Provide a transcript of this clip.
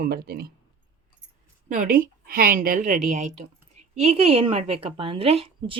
ಬರ್ತೀನಿ. ನೋಡಿ, handle ready ಆಯಿತು. ಈಗ ಏನು ಮಾಡಬೇಕಪ್ಪ ಅಂದರೆ,